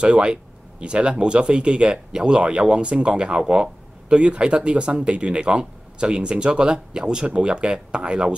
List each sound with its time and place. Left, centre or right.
0.0 s speech: right